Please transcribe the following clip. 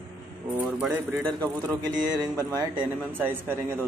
और बड़े ब्रीडर कबूतरों के लिए रिंग बनवाए, 10 mm साइज़ का रिंग है।